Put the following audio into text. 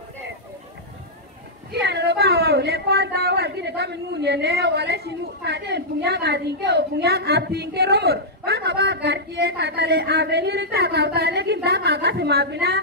Iya no ba wa le ko ta wa gine ka min ŋun ne wala shinu ka den punya ka dinke o punya ka tinke romor ba ka ba gartiye ka tale avenir ta ka ta ne kin ta ka ka sima bina.